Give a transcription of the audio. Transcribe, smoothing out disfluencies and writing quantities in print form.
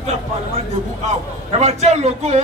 Parlement debout awa na batie logo.